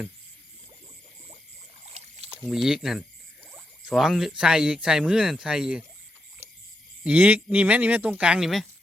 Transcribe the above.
ลงไปอีกนั่น สอง ใส่อีก ใส่มือนั่น ใส่อีก อีก นี่ไหม นี่ไหม ตรงกลางนี่ไหม